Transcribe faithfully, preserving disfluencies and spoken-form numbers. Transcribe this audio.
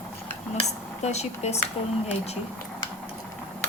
मस्त अशी पेस्ट करून घ्यायची.